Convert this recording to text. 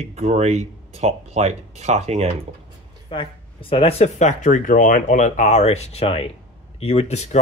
Degree top plate cutting angle. So that's a factory grind on an RS chain. You would describe.